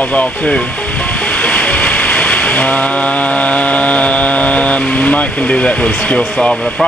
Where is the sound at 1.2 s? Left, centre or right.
Centre.